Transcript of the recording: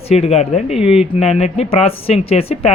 Seed గాడిద అండి. వీటిని అన్నిటిని ప్రాసెసింగ్ చేసి.